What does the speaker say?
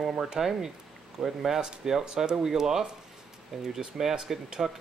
One more time, you go ahead and mask the outside of the wheel off, and you just mask it and tuck